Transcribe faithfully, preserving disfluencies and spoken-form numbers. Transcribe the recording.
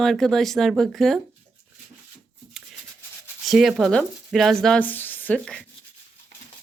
Arkadaşlar bakın. Şey yapalım. Biraz daha sık.